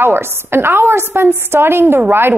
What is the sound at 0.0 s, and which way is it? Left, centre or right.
A woman's voice, right.